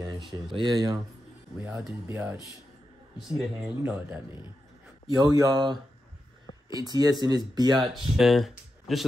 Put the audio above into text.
And shit. But yeah, y'all, we out this biatch. You see the hand, you know what that means. Yo, y'all, ATS in this biatch. Man, just a